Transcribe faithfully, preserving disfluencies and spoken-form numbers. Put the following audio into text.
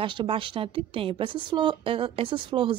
Gasta bastante tempo. Essas flor, essas flores.